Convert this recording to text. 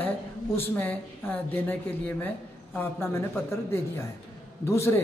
है उसमें देने के लिए मैं अपना मैंने पत्र दे दिया है। दूसरे।